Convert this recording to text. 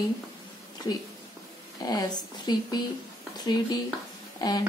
3 S, 3p, 3d and